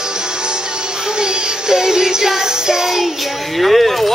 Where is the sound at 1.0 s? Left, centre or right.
Right.